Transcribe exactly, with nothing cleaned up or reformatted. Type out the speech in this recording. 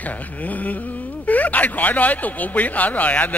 Anh khỏi nói tôi cũng biết hết rồi anh.